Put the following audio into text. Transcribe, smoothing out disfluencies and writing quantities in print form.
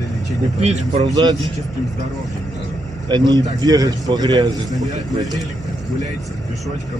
Купить, продать, а не бегать по грязи по какой-то. Гуляйте пешочком.